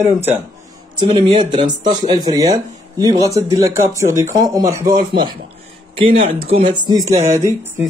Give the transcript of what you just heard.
والمتانه. 800 درهم، 16000 ريال. اللي بغات دير la capture d'écran ومرحبا وألف مرحبا. كاينه عندكم هاد السنيسله هادي.